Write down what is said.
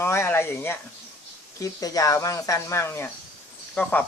อยๆอะไรอย่างเงี้ย คลิปจะยาวมั่งสั้นมั่งเนี่ย ก็ขอบ